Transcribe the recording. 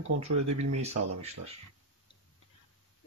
Kontrol edebilmeyi sağlamışlar.